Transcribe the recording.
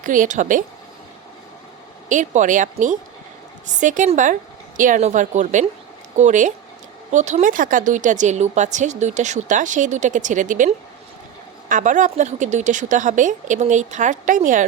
Create হবে। এরপরে আপনি সেকেন্ডবার ইয়ার্ন ওভার করবেন, করে প্রথমে থাকা দুইটা যে লুপ আছে, দুইটা সুতা, সেই দুইটাকে ছেড়ে দিবেন। আবারও আপনার হুকে দুইটা সুতা হবে এবং এই third time yarn.